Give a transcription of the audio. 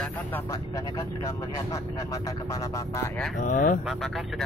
Kan Bapak di sana kan sudah melihat, Pak, dengan mata kepala Bapak ya. Bapak kan sudah.